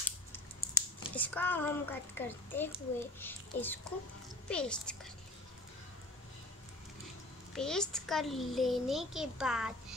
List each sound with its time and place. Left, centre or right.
0.7 s a child's voice: centre
7.5 s a child's voice: centre